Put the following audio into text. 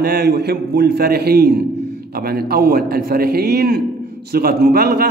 لا يحب الفرحين. طبعا الأول الفرحين صيغة مبالغة.